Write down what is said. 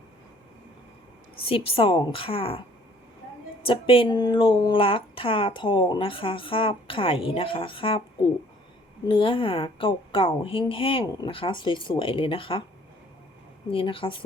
12ค่ะ จะเป็นลงรักทาทองนะคะ คาบไข่นะคะ คาบกุ เนื้อหาเก่าๆแห้งๆนะคะ สวยๆเลยนะคะ นี่นะคะ